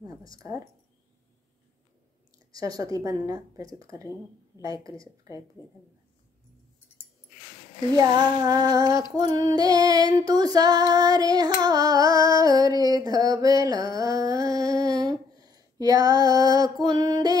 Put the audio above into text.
नमस्कार। सरस्वती वंदना प्रस्तुत कर रही हूँ। लाइक करें, सब्सक्राइब करें। धन्यवाद। या कुंदेन्दु सारे हार धवला, या कुंदे।